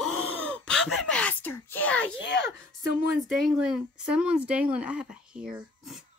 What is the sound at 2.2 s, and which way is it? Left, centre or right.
Speech, left.